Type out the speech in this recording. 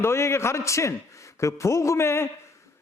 너희에게 가르친 그 복음의